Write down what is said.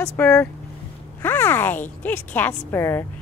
Casper. Hi, there's Casper.